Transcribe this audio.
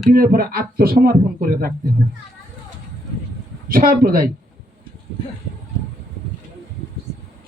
দিনের পরে আত্মসমর্পণ করে রাখতে হবে সর্বদাই।